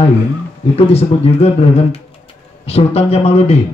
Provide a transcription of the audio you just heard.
Lain itu disebut juga dengan Sultan Jamaluddin.